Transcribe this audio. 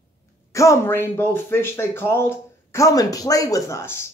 Come, rainbow fish, they called. Come and play with us.